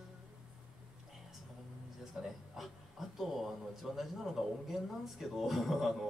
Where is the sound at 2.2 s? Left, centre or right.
Centre.